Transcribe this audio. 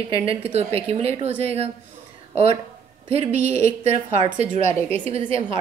Tendon के तौर पे एक्यूमुलेट हो जाएगा और फिर भी ये एक तरफ हार्ट से जुड़ा रहेगा। इसी वजह से हम हार्ट।